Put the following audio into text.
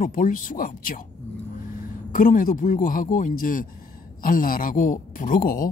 볼 수가 없죠. 그럼에도 불구하고 이제 알라라고 부르고.